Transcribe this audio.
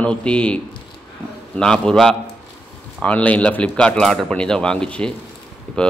440 ரூபா ஆன்லைனில் ஃப்ளிப்கார்ட்டில் ஆர்டர் பண்ணி தான் வாங்குச்சு. இப்போ.